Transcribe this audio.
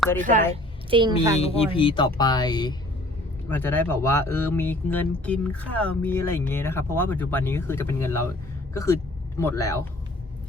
เพื่อที่จะได้ จริง มี ค่ะทุกคน EP ต่อไป มันจะได้แบบว่า เออ มีเงินกินข้าว มีอะไรอย่างเงี้ยนะครับ เพราะว่าปัจจุบันนี้ก็คือจะเป็นเงินเรา ก็คือหมดแล้ว